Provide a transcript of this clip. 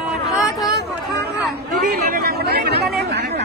เธอขอทางค่ะพี่เลยนะ